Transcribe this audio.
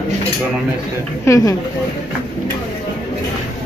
दोनों में से।